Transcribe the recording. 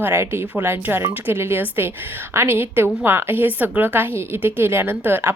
Variety फुलांची arrange केलेली असते. आणि तेव्हा हे सगळं काही इथे केल्यानंतर.